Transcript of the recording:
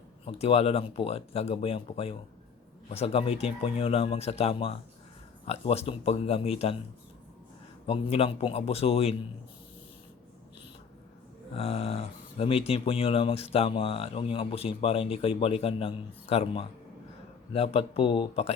Magtiwala lang po at gagabayan po kayo. Basta gamitin po nyo lamang sa tama at wastong paggamitan. Huwag nyo lang pong abusuhin. Gamitin po nyo lamang sa tama at huwag nyo abusuhin para hindi kayo balikan ng karma. Dapat po.